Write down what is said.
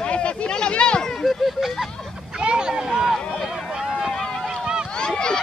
¡Esa sí no la vio!